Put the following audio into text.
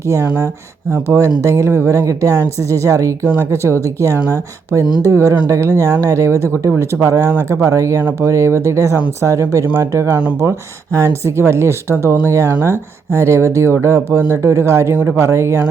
അപ്പോൾ എന്തെങ്കിലും വിവരം കിട്ടിയ ആൻസി ചേച്ചി അറിയിക്കുമെന്നൊക്കെ ചോദിക്കുകയാണ്. അപ്പോൾ എന്ത് വിവരം ഉണ്ടെങ്കിലും ഞാൻ രേവതിക്കുട്ടി വിളിച്ച് പറയാമെന്നൊക്കെ പറയുകയാണ്. അപ്പോൾ രേവതിയുടെ സംസാരവും പെരുമാറ്റവും കാണുമ്പോൾ ആൻസിക്ക് വലിയ ഇഷ്ടം തോന്നുകയാണ് രേവതിയോട്. അപ്പോൾ എന്നിട്ട് ഒരു കാര്യം കൂടി പറയുകയാണ്.